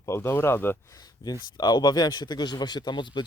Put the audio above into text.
Dał radę. Więc, a obawiałem się tego, że właśnie ta moc będzie.